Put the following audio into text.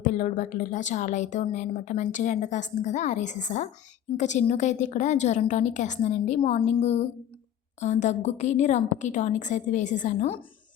పిల్లోడి బట్టలు ఇలా చాలా అయితే ఉన్నాయన్నమాట. మంచిగా ఎండ కాస్తుంది కదా, ఆరేసేసా. ఇంకా చిన్నుకైతే ఇక్కడ జ్వరం టానిక్ వేస్తున్నానండి. మార్నింగ్ దగ్గుకి రంపుకి టానిక్స్ అయితే వేసేసాను.